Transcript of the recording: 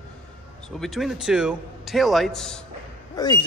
So between the two, taillights are the